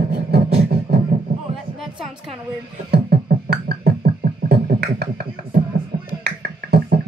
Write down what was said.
Oh, that sounds kind of weird.